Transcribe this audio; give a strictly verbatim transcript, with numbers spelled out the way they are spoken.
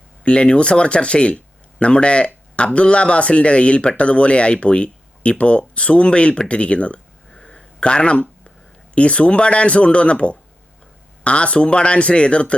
News അവർ ചർച്ചയിൽ നമ്മുടെ അബ്ദുള്ള ബാസിലിന്റെ കയ്യിൽ പെട്ടതുപോലെ ആയിപ്പോയി ഇപ്പോൾ സൂംബയിൽ പെട്ടിരിക്കുന്നത്. കാരണം ഈ സൂംബ ഡാൻസ് കൊണ്ടുവന്നപ്പോൾ ആ സൂംബ ഡാൻസിനെ എതിർത്ത്.